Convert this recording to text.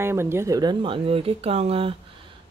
Nay mình giới thiệu đến mọi người cái con.